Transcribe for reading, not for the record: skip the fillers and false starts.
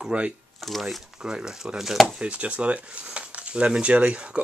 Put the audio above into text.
Great, great, great record. And don't kids just love it. Lemon Jelly. I've got